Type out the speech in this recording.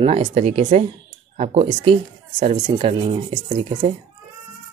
इस तरीके से आपको इसकी सर्विसिंग करनी है, इस तरीके से।